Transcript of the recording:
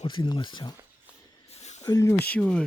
볼 수 있는 것이죠. 을유 10월.